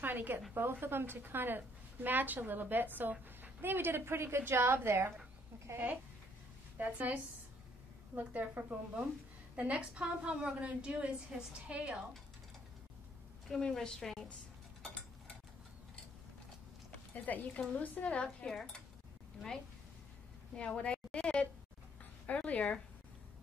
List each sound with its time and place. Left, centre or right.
0.0 s a woman's voice: right
6.8 s a woman's voice: right
8.2 s a woman's voice: right
13.5 s a woman's voice: centre
17.1 s a woman's voice: left
18.5 s speech: centre
20.5 s a woman's voice: centre